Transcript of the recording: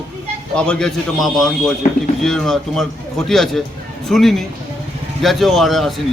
আবার গেছে তো মা বারণ করেছে কি যে না, তোমার ক্ষতি আছে, শুনিনি, গেছে ও আর আসেনি।